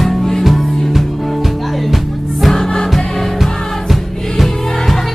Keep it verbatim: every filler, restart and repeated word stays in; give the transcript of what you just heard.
Geil.